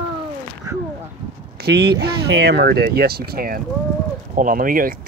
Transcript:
Oh, cool. He hammered it. Yes, you can. Hold on, let me get.